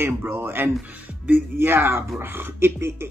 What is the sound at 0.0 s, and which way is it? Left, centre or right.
Speech, right.